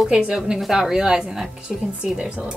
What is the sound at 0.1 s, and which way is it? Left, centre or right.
A woman's voice, centre.